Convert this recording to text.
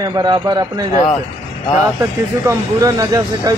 हैं बराबर अपने जैसे। हाँ। तक किसी को हम बुरा नजर से कभी।